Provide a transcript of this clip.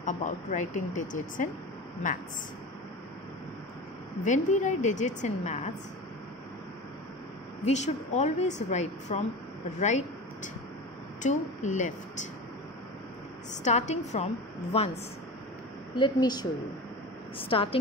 About writing digits in maths. When we write digits in maths, we should always write from right to left, starting from ones. Let me show you. Starting